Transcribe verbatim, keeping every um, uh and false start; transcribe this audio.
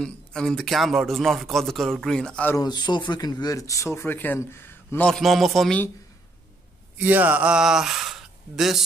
I mean, the camera does not record the color green. I don't know, it's so freaking weird. It's so freaking not normal for me. Yeah, uh, this.